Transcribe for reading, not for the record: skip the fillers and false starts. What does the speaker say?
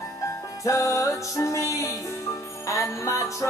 Touch me and my